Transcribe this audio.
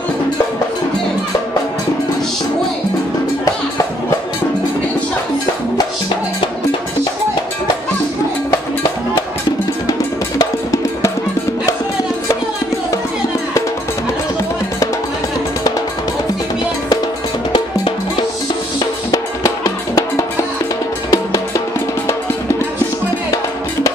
Souke, jwe, pa, men chans, jwe, jwe, jwe. Ap jwe medam, souke rad yo, sa ye la. Alò Joël, bagay, on ti pyès. Wouch. Ha. Ap jwe medam.